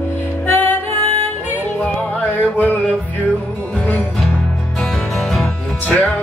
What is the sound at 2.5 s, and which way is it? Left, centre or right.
Music, left.